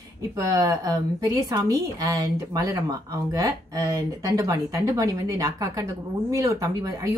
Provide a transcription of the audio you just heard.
இப்போ பெரியசாமி அண்ட் மலரம்மா அவங்க அண்ட் தண்டபாணி வந்து என் அக்கா அக்கா உண்மையில ஒரு தம்பி மாதிரி. ஐயோ.